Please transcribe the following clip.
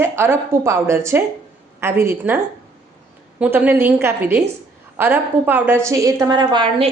અરપ્પુ powder છે. આવી રીતના હું તમને લિંક આપી દઈશ. અરપ્પુ પાવડર છે એ તમારા વાળને.